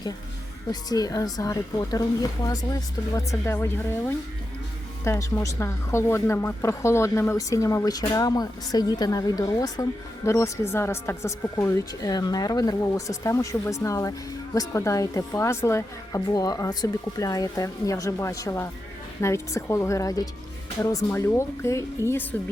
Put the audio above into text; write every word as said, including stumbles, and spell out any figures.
Ось ці е, з Гаррі Поттером є пазли сто двадцять дев'ять гривень. Теж можна холодними, прохолодними осінніми вечорами сидіти навіть дорослим. Дорослі зараз так заспокоюють е, нерви, нервову систему, щоб ви знали. Ви складаєте пазли або е, собі купляєте, я вже бачила, навіть психологи радять розмальовки і собі.